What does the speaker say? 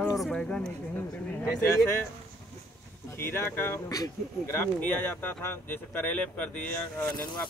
और बैगन एक ही उसमें है। जैसे खीरा का ग्राफ्ट किया जाता था, जैसे करेले कर दिए, नेनुआ।